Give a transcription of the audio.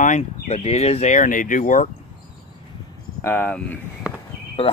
But it is there and they do work. For the